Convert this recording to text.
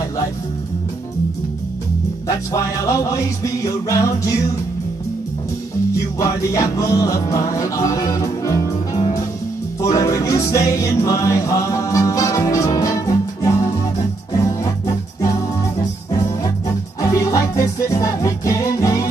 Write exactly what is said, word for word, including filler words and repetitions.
Life. That's why I'll always be around you. You are the apple of my eye. Forever you stay in my heart. I feel like this is the beginning.